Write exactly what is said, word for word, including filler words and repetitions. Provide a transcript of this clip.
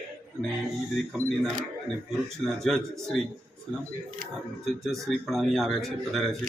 અને એ બધી કંપનીના અને ભરૂચના જજ શ્રી, શું નામ? જજ શ્રી પણ અહીંયા આવ્યા છે, પધાર્યા છે.